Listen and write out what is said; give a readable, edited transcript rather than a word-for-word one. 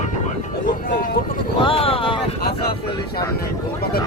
Wow. আছে সামনে।